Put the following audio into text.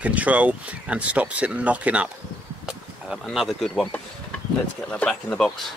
Control and stops it knocking up. Another good one. Let's get that back in the box.